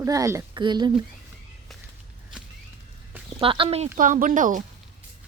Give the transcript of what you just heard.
ഇവിടെ അലക്കലുണ്ട്. അമ്മേ, പാമ്പുണ്ടാവോ?